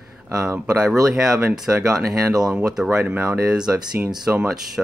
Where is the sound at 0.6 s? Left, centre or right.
Centre.